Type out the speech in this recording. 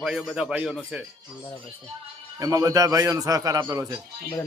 ભાઈઓ, બધા ભાઈઓનો છે. બરાબર છે. એમાં બધા ભાઈઓનો સહકાર આપેલો છે. બધા.